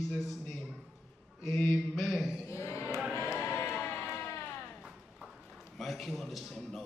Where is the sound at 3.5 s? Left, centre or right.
Left.